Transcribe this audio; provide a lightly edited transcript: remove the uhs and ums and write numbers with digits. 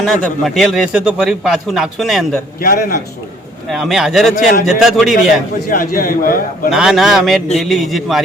ના, મટીરિયલ રહેશે તો ફરી પાછું નાખશું ને અંદર. ક્યારે નાખશો? અમે હાજર જ છીએ ને, જતા થોડી રહ્યા. પછી આજે આવ્યા. ના ના, અમે ડેલી વિઝિટ મારી.